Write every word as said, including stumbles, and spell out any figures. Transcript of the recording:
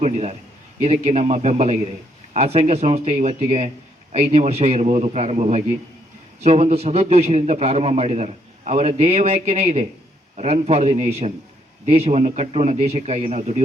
ಕೊಂಡಿದ್ದಾರೆ. ಇದಕ್ಕೆ ನಮ್ಮ ಬೆಂಬಲ ಇದೆ. ಆ ಸಂಘ ಸಂಸ್ಥೆ ಇವತ್ತಿಗೆ ಐದನೇ ವರ್ಷ ಇರ್ಬೋದು ಪ್ರಾರಂಭವಾಗಿ. ಸೊ ಒಂದು ಸದುದ್ದೇಶದಿಂದ ಪ್ರಾರಂಭ ಮಾಡಿದ್ದಾರೆ. ಅವರ ಧ್ಯೇಯವಾಕ್ಯನೇ ಇದೆ, run for the nation. ದೇಶವನ್ನು ಕಟ್ಟೋಣ, ದೇಶಕ್ಕಾಗಿ ನಾವು ದುಡಿಯೋಣ.